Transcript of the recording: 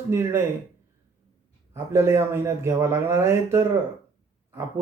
निर्णय आपल्याला या महिन्यात घ्यावा लागणार आहे. तर.